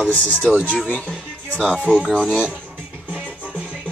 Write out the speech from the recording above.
This is still a juvie. It's not full grown yet.